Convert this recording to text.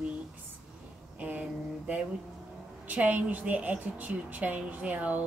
Weeks, and they would change their attitude, change their whole.